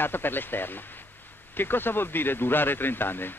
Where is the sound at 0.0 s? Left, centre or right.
Left.